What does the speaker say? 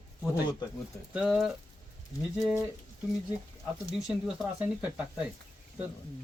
होत. होतंय. होतंय. तर हे जे तुम्ही जे आता दिवसेंदिवस रासायनिक खत टाकताय तर.